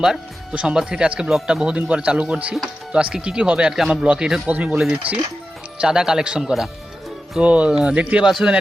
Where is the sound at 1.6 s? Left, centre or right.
Centre.